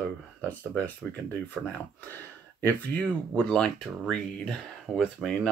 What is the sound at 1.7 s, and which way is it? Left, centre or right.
Speech, left.